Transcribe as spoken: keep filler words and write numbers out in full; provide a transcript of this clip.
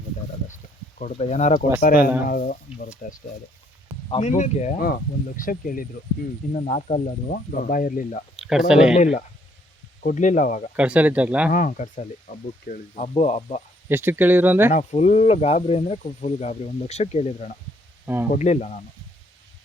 ಬರ್ತಾ ಇರೋದು ಅಷ್ಟೇ. ಕೊಡ್ತಾ ಏನಾರ ಕೊಡ್ತಾರೆ ಅನ್ನೋದು ಬರುತ್ತೆ ಅಷ್ಟೇ. ಅದು ಹಬ್ಬಕ್ಕೆ ಒಂದ್ ಲಕ್ಷ ಕೇಳಿದ್ರು. ಇನ್ನು ನಾಲ್ಕಲ್ಲ, ಅದು ಗಬ್ಬ ಇರ್ಲಿಲ್ಲ. ಕಡ್ಸಲಿ. ಕೊಡ್ಲಿಲ್ಲ, ಕೊಡ್ಲಿಲ್ಲ ಅವಾಗ. ಕಡ್ಸಲಿದ್ದಾಗ್ಲಾ? ಹಾ, ಕಡ್ಸಲಿ. ಹಬ್ಬಕ್ಕೆ ಕೇಳಿದ್ರು. ಹಬ್ಬ ಹಬ್ಬ. ಎಷ್ಟು ಕೇಳಿದ್ರು ಅಂದ್ರೆ? ಅಣ್ಣ, ಫುಲ್ ಗಾಬರಿ ಅಂದ್ರೆ ಫುಲ್ ಗಾಬರಿ. ಒಂದ್ ಲಕ್ಷ ಕೇಳಿದ್ರು ಅಣ್ಣ. ಹ್ಮ್. ಕೊಡ್ಲಿಲ್ಲ ನಾನು.